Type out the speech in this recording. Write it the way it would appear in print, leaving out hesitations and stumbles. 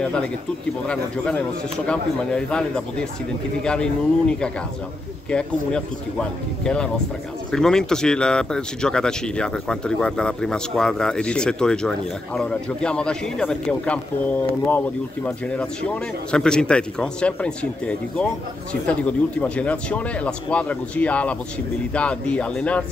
Tale che tutti potranno giocare nello stesso campo, in maniera tale da potersi identificare in un'unica casa, che è comune a tutti quanti, che è la nostra casa. Per il momento si gioca ad Acilia per quanto riguarda la prima squadra ed il settore giovanile. Allora, giochiamo ad Acilia perché è un campo nuovo di ultima generazione. Sempre sintetico? Sempre in sintetico, sintetico di ultima generazione. La squadra così ha la possibilità di allenarsi.